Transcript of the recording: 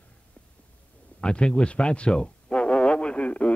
I think it was Fatso. Well, what was his?